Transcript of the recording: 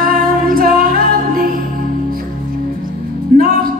Hands and knees, not.